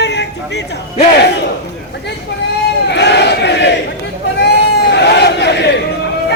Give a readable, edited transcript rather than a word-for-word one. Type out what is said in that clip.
एकजुटीचा.